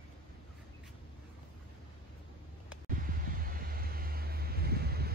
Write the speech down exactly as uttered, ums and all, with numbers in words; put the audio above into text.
(no speech)